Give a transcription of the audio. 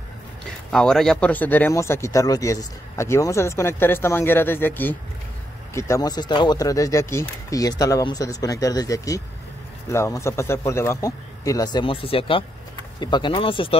Ahora ya procederemos a quitar los dieces. Aquí vamos a desconectar esta manguera desde aquí. Quitamos esta otra desde aquí y esta la vamos a desconectar desde aquí. La vamos a pasar por debajo y la hacemos hacia acá. Y para que no nos estorbe.